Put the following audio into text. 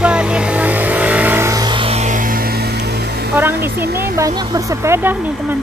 Nih teman-teman. Orang di sini banyak bersepeda nih teman.